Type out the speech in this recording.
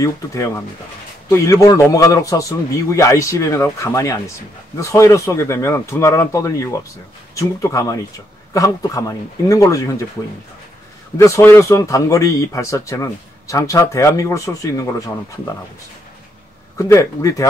미국도 대응합니다. 또 일본을 넘어가도록 쐈으면 미국이 ICBM이라고 가만히 안 있습니다. 근데 서해로 쏘게 되면 두 나라는 떠들 이유가 없어요. 중국도 가만히 있죠. 그러니까 한국도 가만히 있는 걸로 지금 현재 보입니다. 근데 서해로 쏜 단거리 이 발사체는 장차 대한민국을 쏠 수 있는 걸로 저는 판단하고 있습니다. 근데 우리